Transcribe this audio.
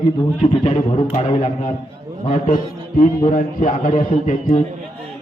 ही दोनची पिछाडी भरून काढावी लागणार. मला वाटतं 3 गुणांची आघाडी असेल त्यांची.